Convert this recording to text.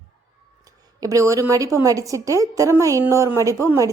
இப்படி ஒரு மடிப்பு மடிச்சுட்டு திரும்ப இன்னொரு மடிப்பு.